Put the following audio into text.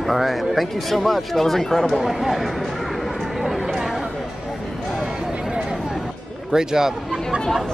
All right, thank you so much. That was incredible. Great job.